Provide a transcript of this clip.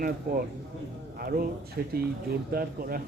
পর আরও সেটি জোরদার করা।